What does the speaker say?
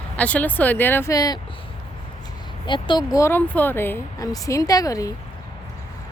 আসলে সৌদি আরবে এত গরম পড়ে, আমি চিন্তা করি।